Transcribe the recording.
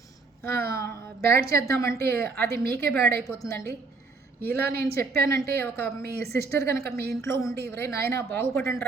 Bad చేద్దామంటే అది మీకే బ్యాడ్ అయిపోతుందండి. ఇలా నేను చెప్పానంటే ఒక మీ సిస్టర్ కనుక మీ ఇంట్లో ఉండి ఎవరే నాయనా బాగుపడండి.